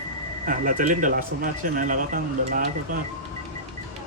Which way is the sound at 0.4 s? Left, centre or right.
Right.